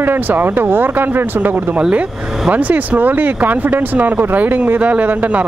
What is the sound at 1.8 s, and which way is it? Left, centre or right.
Speech, right.